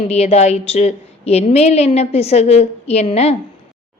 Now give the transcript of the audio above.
வேண்டியதாயிற்று. என்மேல் என்ன பிசகு? என்ன?